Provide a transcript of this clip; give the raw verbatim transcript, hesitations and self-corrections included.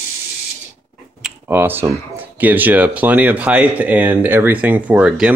Awesome. Gives you plenty of height and everything for a gimbal.